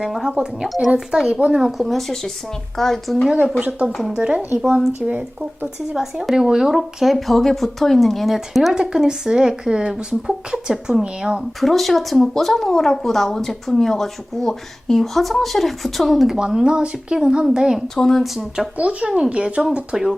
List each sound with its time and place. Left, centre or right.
0.0 s speech: centre
1.3 s speech: right
1.5 s speech: centre
3.6 s speech: right
3.8 s speech: centre
4.2 s speech: centre
6.0 s speech: centre
8.7 s speech: centre
11.6 s speech: centre
17.8 s speech: centre
18.2 s speech: centre
18.8 s speech: right
19.9 s speech: centre